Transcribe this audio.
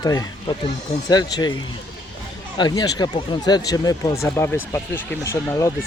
Tutaj po tym koncercie i Agnieszka po koncercie, my po zabawie z Patryczkiem jeszcze na lody.